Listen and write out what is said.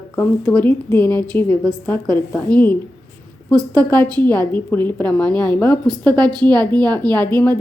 रक्कम त्वरित देण्याची व्यवस्था करता येईल. पुस्तकाची यादी पुढीलप्रमाणे आहे. बघा, पुस्तकाची यादी, या यादीमध्ये.